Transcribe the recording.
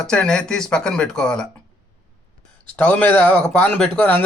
పచ్చడిని తీసి పక్కన పెట్టుకోవాలి. స్టవ్ మీద ఒక పాన్ పెట్టుకొని.